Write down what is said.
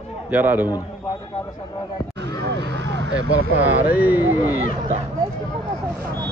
De Araruna. É, bola para. Eita.